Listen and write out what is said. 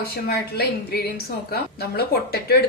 ആവശ്യമായിട്ടുള്ള ഇൻഗ്രീഡിയൻസ് നോക്കാം. നമ്മൾ പൊട്ടറ്റോ.